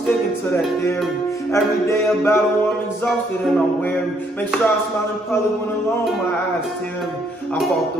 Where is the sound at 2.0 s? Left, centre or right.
Centre.